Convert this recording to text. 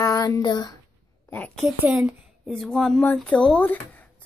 And that kitten is 1 month old.